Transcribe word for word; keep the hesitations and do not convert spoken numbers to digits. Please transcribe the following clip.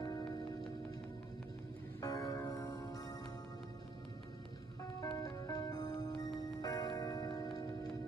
(no speech)